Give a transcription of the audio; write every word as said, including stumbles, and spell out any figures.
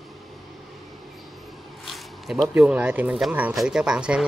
Thì bóp vuông lại thì mình chấm hàng thử cho các bạn xem nha.